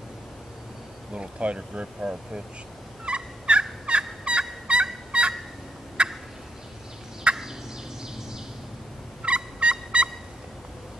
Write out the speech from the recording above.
A little tighter grip, higher pitch.